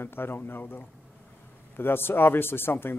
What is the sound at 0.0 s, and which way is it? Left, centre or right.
A man's voice, left.